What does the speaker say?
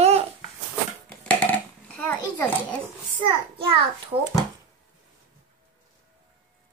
还有一种颜色要涂。